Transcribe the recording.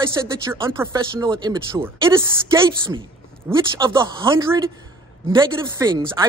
I said that you're unprofessional and immature. It escapes me which of the 100 negative things I've